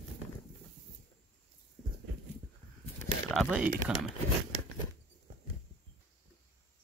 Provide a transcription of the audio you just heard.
Trava aí, câmera.